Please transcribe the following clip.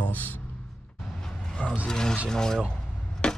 How's the engine oil?